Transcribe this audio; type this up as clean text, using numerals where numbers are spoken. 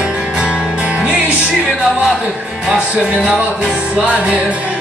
Не ищи виноватых, во всем виноваты сами.